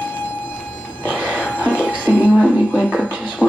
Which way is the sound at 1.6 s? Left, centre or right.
Left.